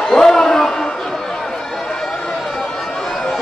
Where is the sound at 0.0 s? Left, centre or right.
Centre.